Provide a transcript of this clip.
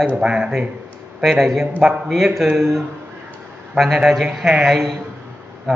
ពិបាកទេពេលដែលយើងបិទវាគឺបានន័យថាយើងហាយ។